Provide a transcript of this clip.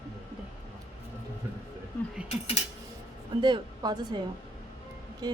네. 깜짝 놀랐어요. 근데 맞으세요. 이게.